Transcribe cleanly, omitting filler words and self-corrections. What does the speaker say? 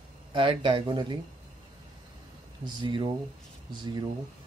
Add diagonally 0 0.